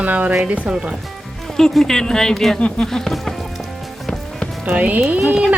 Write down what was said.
நான் ஒரு ஐடியா சொல்கிறேன். என்ன ஐடியா? ட்ரெயின்.